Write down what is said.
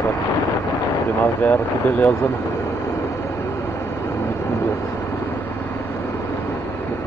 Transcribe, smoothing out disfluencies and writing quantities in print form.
Primavera, que beleza, né? Muito bonito.